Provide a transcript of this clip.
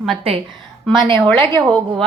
ಮತ್ತು ಮನೆ ಒಳಗೆ ಹೋಗುವ.